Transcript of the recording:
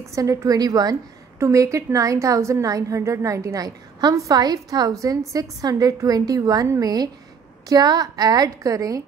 621 to make it 9999? हम 5621 में क्या ऐड करें?